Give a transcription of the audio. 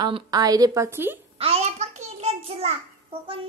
আয়রে পাখি। আয়রে পাখি ঝোলা।